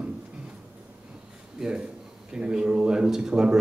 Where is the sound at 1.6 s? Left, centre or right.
Centre.